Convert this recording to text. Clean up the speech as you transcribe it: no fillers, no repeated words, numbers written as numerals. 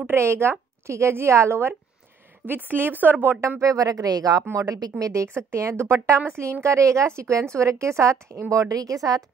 रहेगा, ठीक है जी, all over with sleeves और बॉटम पे वर्क रहेगा, आप मॉडल पिक में देख सकते हैं। दुपट्टा मसलिन का रहेगा सीक्वेंस वर्क के साथ, एम्ब्रॉयडरी के साथ।